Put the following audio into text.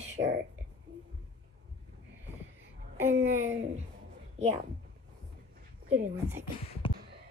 Shirt. And then, yeah. Give me 1 second.